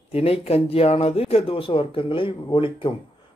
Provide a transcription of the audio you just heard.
திணை கஞ்சியானது தோஷ வர்க்கங்களை ஒழிக்கும்.